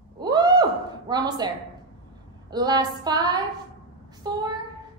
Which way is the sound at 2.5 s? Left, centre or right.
Centre.